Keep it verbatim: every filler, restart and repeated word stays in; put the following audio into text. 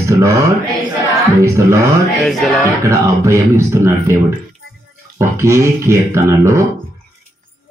The Lord, praise the Lord. Praise the Lord. ఇక్కడ అభయం ఇస్తున్నాడు దేవుడు ఒకే కీర్తనలో.